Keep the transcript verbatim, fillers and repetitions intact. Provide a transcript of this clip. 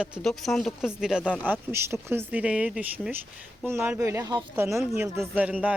doksan dokuz liradan altmış dokuz liraya düşmüş. Bunlar böyle haftanın yıldızlarında.